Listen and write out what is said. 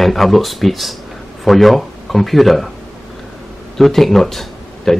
And upload speeds for your computer. Do take note that